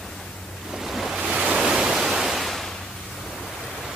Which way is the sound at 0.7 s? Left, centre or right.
Centre.